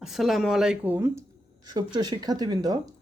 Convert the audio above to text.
আসসালামু আলাইকুম সুপ্রিয় শিক্ষার্থীবৃন্দ।